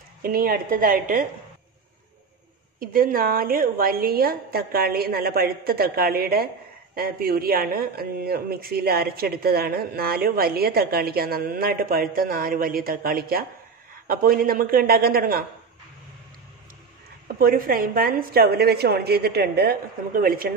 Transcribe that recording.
ഇനി അടുത്തതായിട്ട് ഇത് 4 വലിയ തക്കാളി, നല്ല പഴുത്ത തക്കാളിയുടെ പ്യൂരിയാണ്, മിക്സിയിൽ അരച്ചെടുത്തതാണ്. 4 വലിയ തക്കാളിക്ക, നന്നായിട്ട് പഴുത്ത 4 വലിയ തക്കാളിക്ക. അപ്പോൾ ഇനി നമുക്ക് ഉണ്ടാക്കാൻ തുടങ്ങാം. അപ്പോൾ ഒരു ഫ്രൈ പാൻ സ്റ്റൗവിൽ വെച്ച് ഓൺ ചെയ്തിട്ടുണ്ട്. നമുക്ക് വെളിച്ചെണ്ണ